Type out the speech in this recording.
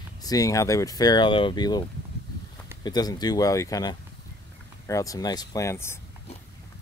Seeing how they would fare, although it would be a little, if it doesn't do well, you kind of are out some nice plants.